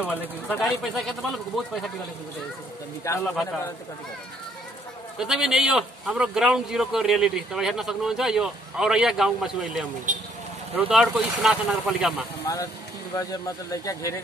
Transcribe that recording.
सरकारी पैसा के त मतलब बहुत पैसा निकालेको। तैपनि यो हाम्रो ग्राउन्ड जिरोको रियालिटी तपाईँ हेर्न सक्नुहुन्छ। यो औरैया गाउँमा छु अहिले हामी, रौतहटको इस्नाथ नगरपालिकामा। 3 बजे मतलब लैका घेरे।